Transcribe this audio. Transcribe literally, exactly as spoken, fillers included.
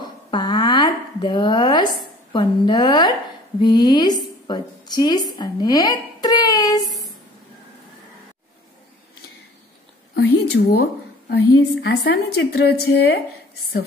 પાંચ, દસ, પંદર, વીસ, પચીસ અને ત્રીસ. અહીં જુઓ, અહીં આશાનું ચિત્ર છે.